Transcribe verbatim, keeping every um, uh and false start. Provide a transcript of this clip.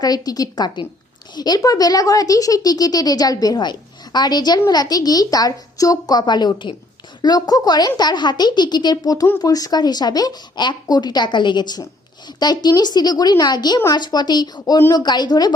Ticket কাটেন। এরপর বেলা গড়াতেই সেই টিকিটের রেজাল্ট বের হয়, আর রেজাল্ট মেলাতে গিয়েই তার চোখ কপালে ওঠে। লক্ষ্য করেন তার হাতেই টিকিটের প্রথম পুরস্কার হিসাবে এক কোটি টাকা লেগেছে। তাই তিনি শিলিগুড়ি না গিয়ে মাঝপথেই অন্য গাড়ি ধরে।